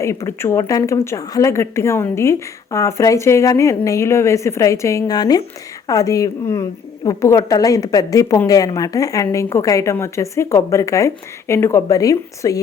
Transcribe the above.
ఇప్పుడు చూడటానికి చాలా గట్టిగా ఉంది. ఫ్రై చేయగానే, నెయ్యిలో వేసి ఫ్రై చేయగానే అది ఉప్పు గొట్టల్లా ఇంత పెద్ద పొంగాయి అనమాట. అండ్ ఇంకొక ఐటమ్ వచ్చేసి కొబ్బరికాయ, ఎండు కొబ్బరి. సో